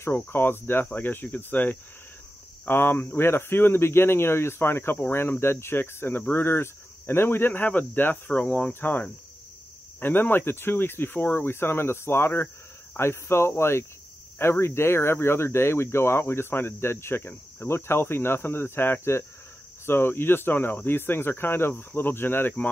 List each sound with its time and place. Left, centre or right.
0.3 s speech: left